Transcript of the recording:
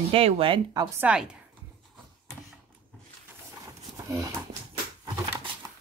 They went outside.